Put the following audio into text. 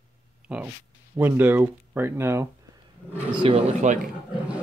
window right now. You see what it looks like.